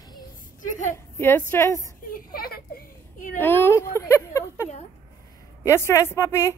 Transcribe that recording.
Stressed. You're stressed? You know, you stressed, puppy?